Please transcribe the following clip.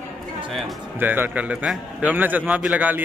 जय। स्टार्ट कर लेते हैं। तो हमने चश्मा भी लगा लिया।